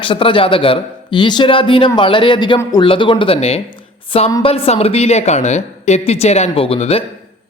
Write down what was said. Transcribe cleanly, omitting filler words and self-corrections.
നക്ഷത്ര ജാതകർ ഈശ്വരാധീനം വളരെയധികം ഉള്ളതുകൊണ്ട് തന്നെ സമ്പൽ സമൃദ്ധിയിലേക്കാണ് എത്തിച്ചേരാൻ പോകുന്നത്.